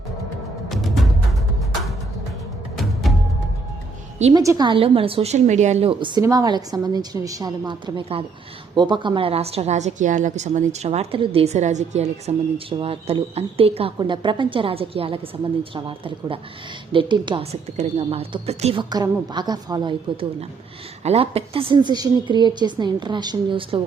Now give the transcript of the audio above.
ఈ మధ్య కాలంలో మన సోషల్ మీడియాలో సినిమా వాళ్ళకి సంబంధించిన విషయాలు మాత్రమే కాదు, ఓ పక్క మన రాష్ట్ర రాజకీయాలకు సంబంధించిన వార్తలు, దేశ రాజకీయాలకు సంబంధించిన వార్తలు, అంతేకాకుండా ప్రపంచ రాజకీయాలకు సంబంధించిన వార్తలు కూడా నెట్టింట్లో ఆసక్తికరంగా మారుతూ ప్రతి ఒక్కరము బాగా ఫాలో అయిపోతూ ఉన్నాం. అలా పెద్ద సెన్సేషన్ని క్రియేట్ చేసిన ఇంటర్నేషనల్ న్యూస్లో.